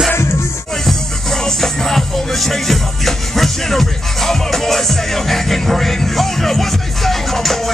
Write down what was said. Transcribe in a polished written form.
Point to the cross, it's powerful and changing my view. Regenerate. All my boys say I'm acting brand new. Hold up, what they say? All my boys.